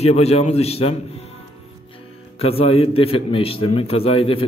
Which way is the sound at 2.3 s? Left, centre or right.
Left.